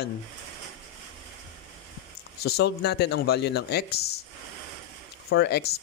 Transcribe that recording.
So solve natin ang value ng x. 4x.